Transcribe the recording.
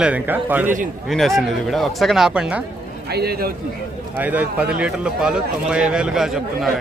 లేదు ఇంకా పాలు వినేసింది ఇది కూడా. ఒక సెకండ్ ఆపండి. 5 5 అవుతుంది. 5 5 10 లీటర్ల పాలు 90,000గా చెప్తున్నారు.